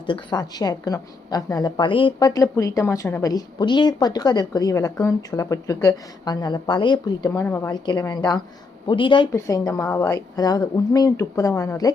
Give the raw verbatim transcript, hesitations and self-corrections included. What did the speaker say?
சாட்சியாக இருக்கணும். அதனால பழைய ஏற்பாட்டில் புளித்தமா சொன்னபடி புதிய ஏற்பாட்டுக்கு அதற்குரிய விளக்கம் சொல்லப்பட்டிருக்கு. அதனால பழைய புளித்தமா நம்ம வாழ்க்கையில வேண்டாம், புதிதாய் பிசைந்த மாவாய், அதாவது உண்மையும் துப்புரவானவர்களை.